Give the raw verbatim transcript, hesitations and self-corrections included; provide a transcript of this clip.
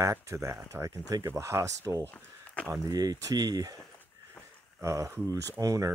Back to that. I can think of a hostel on the A T uh, whose owner